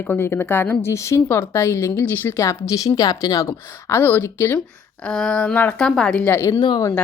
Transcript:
കൊണ്ടിരിക്കുന്നത്. കാരണം ജിഷിൻ പുറത്തായില്ലെങ്കിൽ ജിഷിൻ ക്യാപ്റ്റനാകും. അത് ഒരിക്കലും നടക്കാൻ പാടില്ല എന്നുകൊണ്ടാണ്.